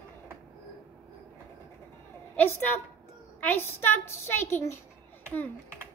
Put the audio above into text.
It stopped. I stopped shaking.